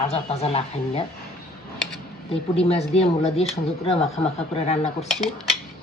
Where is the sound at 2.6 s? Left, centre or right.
Left.